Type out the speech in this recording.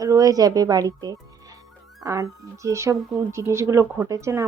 রয়ে যাবে বাড়িতে। আর যেসব জিনিসগুলো ঘটেছে না।